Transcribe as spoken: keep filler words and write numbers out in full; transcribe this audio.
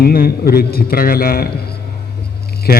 ഇന്ന് ഒരു ചിത്രകലാ.